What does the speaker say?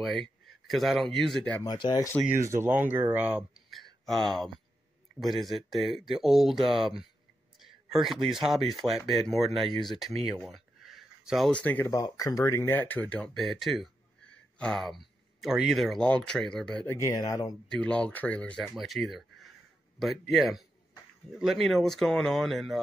Because I don't use it that much. I actually use the longer, what is it? The old Hercules Hobby flatbed more than I use a Tamiya one. So I was thinking about converting that to a dump bed too. Or either a log trailer, but again, I don't do log trailers that much either. But yeah, let me know what's going on, and